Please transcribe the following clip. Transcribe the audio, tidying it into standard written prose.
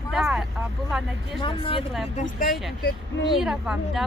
Да, была надежда на светлое будущее. Мира вам,